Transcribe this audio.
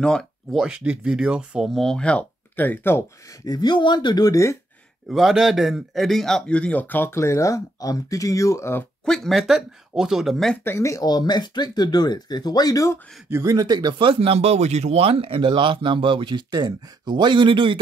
Not watch this video for more help. Okay, so if you want to do this, rather than adding up using your calculator, I'm teaching you a quick method, also the math technique or math trick to do it. Okay, so what you do, you're going to take the first number, which is 1, and the last number, which is 10. So what you're going to do, you